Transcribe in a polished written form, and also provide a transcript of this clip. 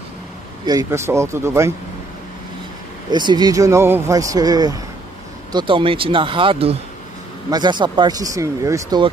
E aí pessoal, tudo bem? Esse vídeo não vai ser totalmente narrado, mas essa parte sim. Eu estou